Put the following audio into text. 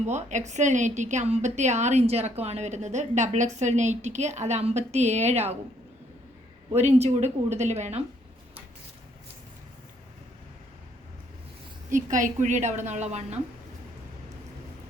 XL നൈറ്റിക്ക് 56 inch ഇറക്കമാണ് വരുന്നത്. XXL നൈറ്റിക്ക് അത് 57 ആകും. 1 ഇഞ്ച് കൂടി കൂടുതൽ വേണം. ഈ കൈക്കുഴിയുടെ അവിടെ നിന്നുള്ള വണ്ണം.